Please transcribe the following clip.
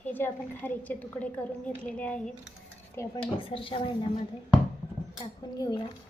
हे जे आपण खारीकचे तुकडे करून घेतलेले आहेत ते आपण मिक्सरच्या भांड्यामध्ये टाकून घेऊया.